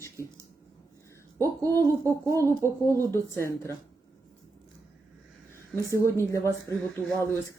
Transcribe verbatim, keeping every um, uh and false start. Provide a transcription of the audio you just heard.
По колу, по колу, по колу до центра. Ми сьогодні для вас приготували ось.